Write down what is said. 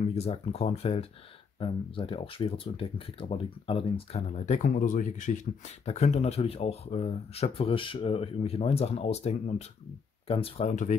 Wie gesagt, ein Kornfeld seid ihr auch schwerer zu entdecken, kriegt aber allerdings keinerlei Deckung oder solche Geschichten. Da könnt ihr natürlich auch schöpferisch euch irgendwelche neuen Sachen ausdenken und ganz frei unterwegs.